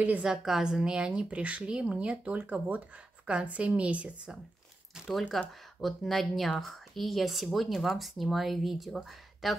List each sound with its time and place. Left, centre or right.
0.2 s a woman's voice: centre
5.3 s speech: centre